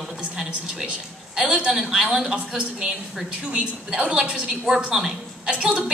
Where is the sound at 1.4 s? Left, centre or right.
Right.